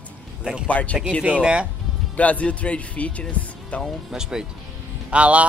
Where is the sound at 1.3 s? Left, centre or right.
Right.